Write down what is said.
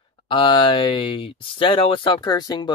I said I would stop cursing, but